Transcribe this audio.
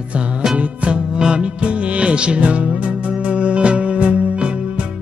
Cho mi ke shi lo.